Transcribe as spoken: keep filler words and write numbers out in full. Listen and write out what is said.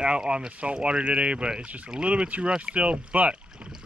Out on the saltwater today, but it's just a little bit too rough still. But